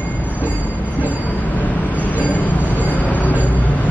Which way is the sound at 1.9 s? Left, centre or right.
Left.